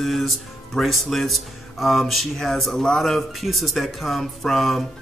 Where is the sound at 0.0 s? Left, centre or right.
Centre.